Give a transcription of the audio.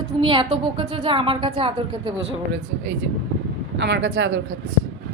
তুমি এত বকেছো যে আমার কাছে আদর খেতে বসে পড়েছে। এই যে আমার কাছে আদর খাচ্ছে।